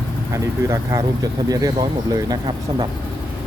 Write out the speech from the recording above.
อันนี้คือราคารวมจดทะเบียนเรียบร้อยหมดเลยนะครับสำหรับ